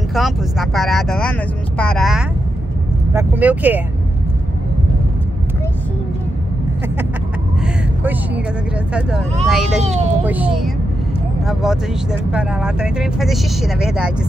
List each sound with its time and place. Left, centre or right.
0.1 s speech: centre
7.6 s a sound: centre
9.5 s speech: centre
9.8 s speech: centre
10.2 s speech: centre